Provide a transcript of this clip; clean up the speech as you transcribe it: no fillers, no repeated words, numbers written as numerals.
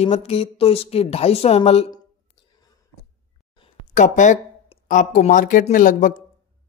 कीमत की तो इसकी 250 ml का पैक आपको मार्केट में लगभग